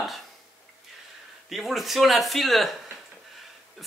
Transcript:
Die Evolution hat viele,